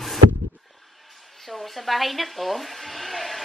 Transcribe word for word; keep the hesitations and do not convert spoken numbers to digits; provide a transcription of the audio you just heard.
So, sa bahay na to,